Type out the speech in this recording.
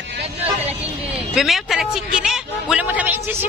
ده ب 130 جنيه. ب 130 جنيه. واللي متابعين جيجي.